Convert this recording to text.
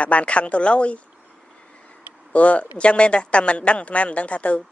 បានខឹងទៅលយ ព្រោះអញ្ចឹងមែនតែមិនដឹង អាត្មាមិនដឹងថាទៅ។